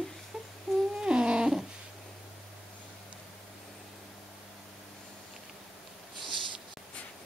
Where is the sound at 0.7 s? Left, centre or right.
Centre.